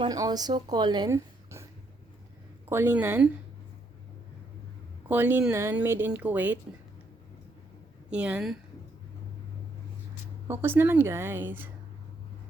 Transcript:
One also, Colin. Colinan. Colinan, made in Kuwait. Yan. Focus naman, guys.